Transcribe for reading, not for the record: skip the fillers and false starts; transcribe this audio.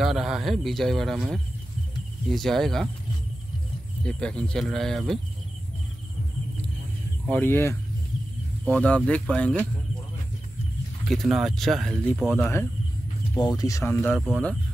जा रहा है विजयवाड़ा में, ये जाएगा। ये पैकिंग चल रहा है अभी। और ये पौधा आप देख पाएंगे कितना अच्छा हेल्दी पौधा है, बहुत ही शानदार पौधा।